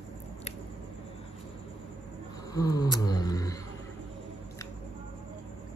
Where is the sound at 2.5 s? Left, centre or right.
Centre.